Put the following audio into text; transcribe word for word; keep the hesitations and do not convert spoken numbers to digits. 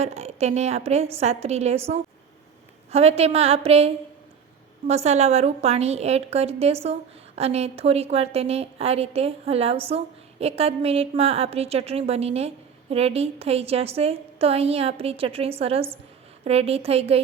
તેને આપણે સાતરી લેશું. હવે તેમાં આપણે મસાલાવાળું પાણી એડ કરી દઈશું અને થોડીક વાર તેને આ રીતે હલાવશું. એકાદ મિનિટમાં આપણી ચટણી બનીને રેડી થઈ જશે. તો અહીં આપણી ચટણી સરસ રેડી થઈ ગઈ.